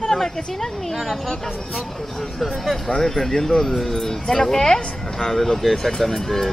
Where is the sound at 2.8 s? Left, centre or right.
Left.